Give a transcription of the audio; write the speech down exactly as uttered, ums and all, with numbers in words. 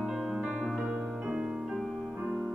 (no speech)